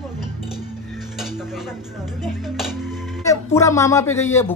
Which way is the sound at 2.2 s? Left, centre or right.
Centre.